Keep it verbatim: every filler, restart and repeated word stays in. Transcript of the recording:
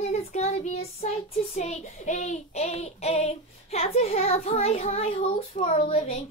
It's gonna be a sight to see. A, A, A. Have to have high, high hopes for a living.